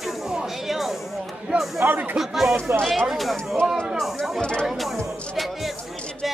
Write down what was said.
Hey, yo. I already cooked you outside. I already got That damn sleeping bag.